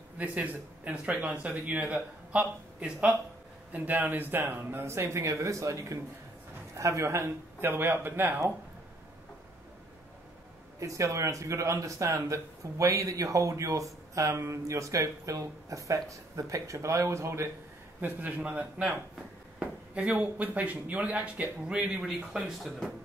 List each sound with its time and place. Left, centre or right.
0.2 s speech: right
10.8 s speech: right
18.0 s speech: right; by 22.8 s centre